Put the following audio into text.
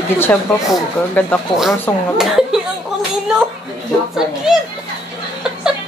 Gid siya ba po gadako lang sungab niya. Ang kong ilong. Sakit.